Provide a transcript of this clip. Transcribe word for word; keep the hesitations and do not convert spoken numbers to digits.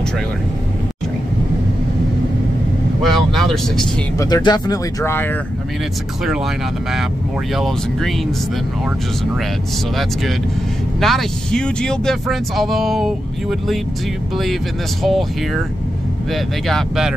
Trailer. Well, now they're sixteen, but they're definitely drier. I mean, it's a clear line on the map, more yellows and greens than oranges and reds, so that's good. Not a huge yield difference, although you would lead to believe in this hole here that they got better.